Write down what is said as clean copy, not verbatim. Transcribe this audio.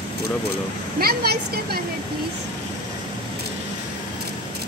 पुढं बोलव. Ma'am, one step ahead, please.